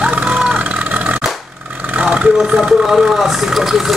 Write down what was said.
A pivot odstartoval do nás.